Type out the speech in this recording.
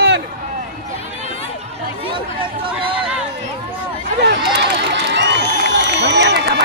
बढ़िया बेटा।